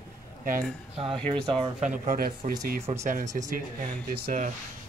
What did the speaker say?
And here is our final product for the E4760, and it's a